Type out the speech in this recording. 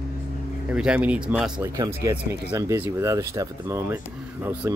Every time he needs muscle, he comes gets me because I'm busy with other stuff at the moment. Mostly.